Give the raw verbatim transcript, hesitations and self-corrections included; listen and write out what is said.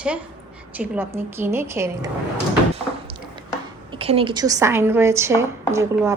যেগুলো আপনি কিনে খেয়ে নিতে পারেন। এখানে কিছু সাইন রয়েছে যেগুলো।